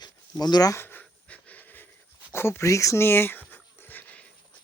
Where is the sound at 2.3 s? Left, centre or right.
Left.